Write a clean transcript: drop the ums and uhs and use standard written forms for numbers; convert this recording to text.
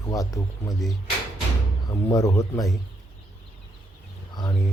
वाहतूकमध्ये मर होत नाही. आणि.